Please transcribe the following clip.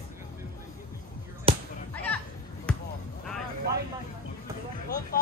I got.